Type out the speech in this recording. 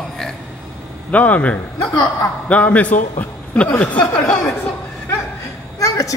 ラーメン。なんか、ラーメソ。ラーメンそう。なんか違